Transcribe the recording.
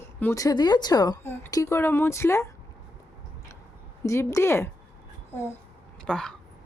মুছে দিয়েছো? কি করে মুছলে? জিভ দিয়ে? বাহ।